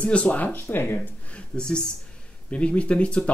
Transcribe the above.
Ist ja so anstrengend. Das ist, wenn ich mich da nicht so